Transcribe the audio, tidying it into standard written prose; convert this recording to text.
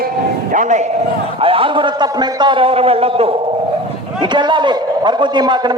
ఏమండి, ఆ ఆరుగురు తప్ప మిగతా వారు ఎవరు వెళ్ళొద్దు, ఇటు వెళ్ళాలి. పరుగు తీమాకని.